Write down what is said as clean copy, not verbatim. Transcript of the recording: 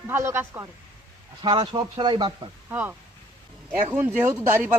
ভালো কাজ করে। সারা সব সারাই বাটপার। হ। এখন যেহেতু দাড়ি।